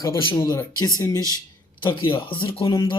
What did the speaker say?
Kabaşon olarak kesilmiş, takıya hazır konumda.